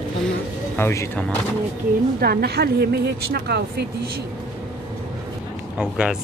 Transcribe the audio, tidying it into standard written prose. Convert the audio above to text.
Ew jî tamam. Kênû da nehel hêmê hê çine qawfê dî jî. Ew gaz.